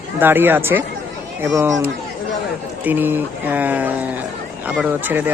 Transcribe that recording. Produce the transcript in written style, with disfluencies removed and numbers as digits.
দাঁড়িয়ে আছে এবং তিনি আবারও ছেড়ে দেওয়ার।